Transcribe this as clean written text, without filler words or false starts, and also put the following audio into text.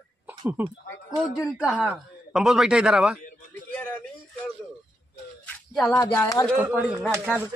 कुछ दिन कहा। पंपोज बैठे इधर आवा। चला जाए यार, खोपड़ी ना खा।